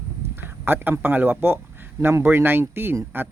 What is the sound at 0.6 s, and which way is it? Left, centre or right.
Speech, right.